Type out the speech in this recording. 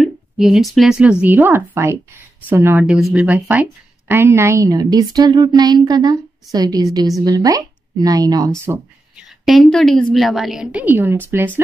Units ప్లేస్లో 0 or 5, so not divisible by 5. And 9 digital root 9 కదా, so it is divisible by 9 also. 10తో divisible అవ్వాలి అంటే units ప్లేస్లో